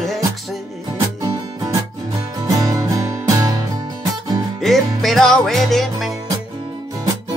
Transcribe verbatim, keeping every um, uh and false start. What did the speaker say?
Hexe. Ich bin already man.